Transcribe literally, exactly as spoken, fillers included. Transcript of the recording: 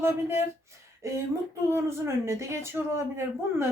Olabilir. E, mutluluğunuzun önüne de geçiyor olabilir. Bunları